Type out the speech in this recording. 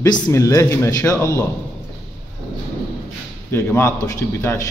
بسم الله ما شاء الله. يا جماعة التشطيب بتاع.